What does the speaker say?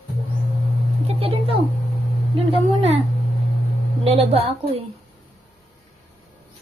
Akyat ka dun to. Dun ka muna. Maglalaba ako eh.